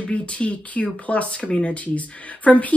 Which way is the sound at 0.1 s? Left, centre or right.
Left.